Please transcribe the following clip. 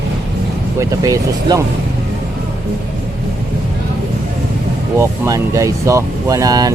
50 pesos lang. Walkman guys, so 100.